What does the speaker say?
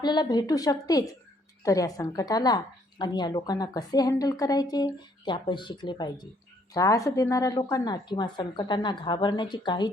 आपल्याला भेटू शकतेच. तर या संकटाला आणि या लोकांना कसे हँडल करायचे ते आपण शिकले पाहिजे. त्रास देणाऱ्या लोकांना किंवा संकटांना घाबरण्याची काही.